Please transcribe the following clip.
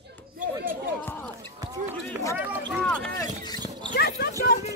Yes,